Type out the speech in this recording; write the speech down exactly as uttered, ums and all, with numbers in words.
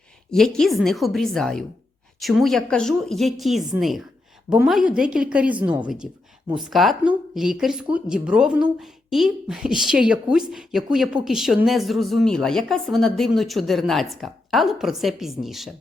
Які з них обрізаю? Чому я кажу, які з них? Бо маю декілька різновидів: мускатну, лікарську, дібровну і ще якусь, яку я поки що не зрозуміла. Якась вона дивно чудернацька, але про це пізніше.